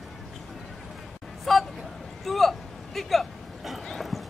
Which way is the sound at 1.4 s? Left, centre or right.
Centre.